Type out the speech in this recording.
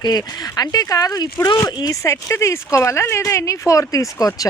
Okay, అంటే కాదు, ఇప్పుడు ఈ సెట్ తీసుకోవాలా లేదా ఎనీ ఫోర్ తీసుకోవచ్చా?